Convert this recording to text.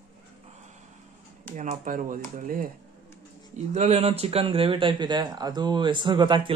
ಏನಪ್ಪ ಇರ್ಬೋದು ಇದರಲ್ಲಿ? ಏನೋ chicken gravy type ಇದೆ, ಅದು ಹೆಸರು ಗೊತ್ತಾಗ್ತಿಲ್ಲ.